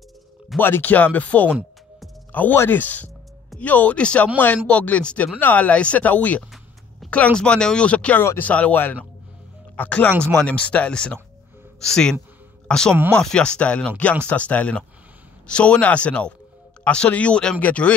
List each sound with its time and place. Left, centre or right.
0.6 s speech: left
2.3 s speech: left; by 12.9 s centre
12.9 s speech: right
13.2 s speech: centre